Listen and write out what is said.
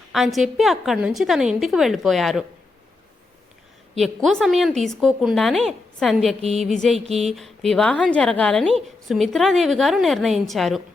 అని చెప్పి అక్కడి నుంచి తన ఇంటికి వెళ్ళిపోయారు. ఎక్కువ సమయం తీసుకోకుండానే సంధ్యకి విజయ్కి వివాహం జరగాలని సుమిత్రాదేవి గారు నిర్ణయించారు.